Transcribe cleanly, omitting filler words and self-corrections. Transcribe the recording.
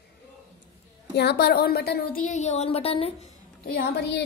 यहाँ पर on button होती है, ये ऑन बटन है। तो यहाँ पर ये।